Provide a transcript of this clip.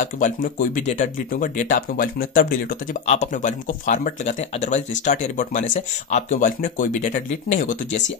आपके mobile phone में कोई भी डेटा डिलीट नहीं होगा। डेटा आपके मोबाइल फोन में तब डिलीट होता है जब आप अपने मोबाइल फोन को फॉर्मेट लगाते हैं, अदरवाइज रिस्टार्ट या रिबूट मारने से आपके मोबाइल फोन में कोई भी डेटा डिलीट नहीं होगा। तो जैसे